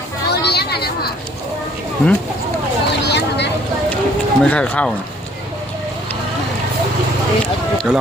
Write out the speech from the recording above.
โอเลี้ยงอะนะพ่อ หืม โอเลี้ยงอะนะ ไม่ใช่ข้าวนะ เดี๋ยวเรา